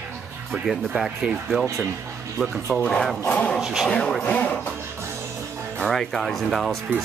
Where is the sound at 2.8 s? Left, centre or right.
Centre.